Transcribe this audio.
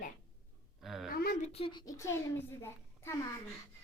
Evet. Ama bütün iki elimizi de tamamını.